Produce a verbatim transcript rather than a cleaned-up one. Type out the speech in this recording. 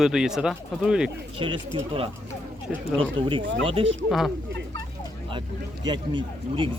Доїться, так? На другий рік. Через півтора. Через півтора. Тобто в рік зводиш, Ага. а п'ять мі... в рік.